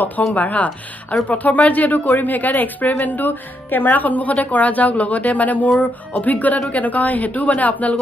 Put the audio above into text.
প্ৰথমবাৰ হা, আৰু প্ৰথমবাৰ যিহেতু কৰিম, সেইকাৰণে এক্সপেৰিমেণ্টটো কেমেৰা সন্মুখতে কৰা যাওক, লগতে মানে মোৰ অভিজ্ঞতাটো কেনেকুৱা হয় সেইটো মানে আপোনালোকক।